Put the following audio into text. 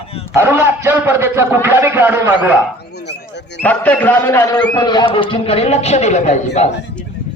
अरुणाचल प्रदेशचा कुठलाही खेळाडू मागवा, फक्त ग्रामीण आणि ओपन या गोष्टींकडे लक्ष दिलं पाहिजे, बस.